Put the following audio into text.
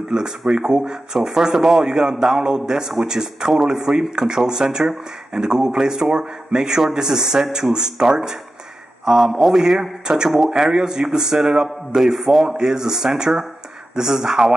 Looks pretty cool. So first of all, you're gonna download this, which is totally free, Control Center and the Google Play Store. Make sure this is set to start. Over here, touchable areas, you can set it up. The default is the center. This is how